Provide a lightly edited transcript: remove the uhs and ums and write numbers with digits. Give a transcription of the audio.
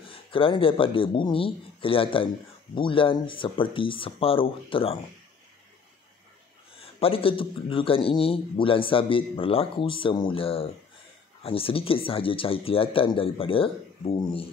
Kerana daripada bumi kelihatan bulan seperti separuh terang. Pada kedudukan ini, bulan sabit berlaku semula. Hanya sedikit sahaja cahaya kelihatan daripada bumi.